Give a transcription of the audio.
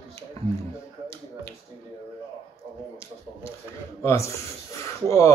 Oh,